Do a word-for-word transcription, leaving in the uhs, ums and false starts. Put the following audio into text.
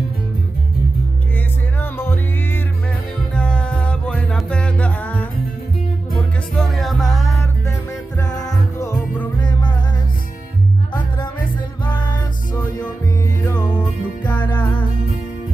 Quisiera morirme de una buena peda, porque esto de amarte me trajo problemas. A través del vaso yo miro tu cara.